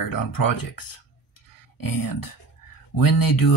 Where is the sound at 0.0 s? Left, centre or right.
Left.